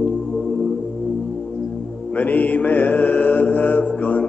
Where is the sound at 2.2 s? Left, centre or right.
Left.